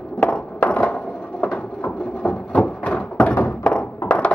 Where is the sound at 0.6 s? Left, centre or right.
Left.